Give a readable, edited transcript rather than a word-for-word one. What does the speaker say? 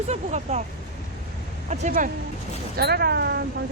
무서울 것 같다. 아, 제발. 짜라란.